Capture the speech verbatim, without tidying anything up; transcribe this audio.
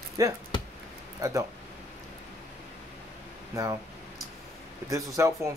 Yeah, I don't. Now, if this was helpful,